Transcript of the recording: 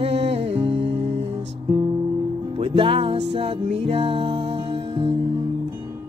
Puedas admirar.